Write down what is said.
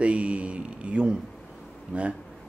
91, né?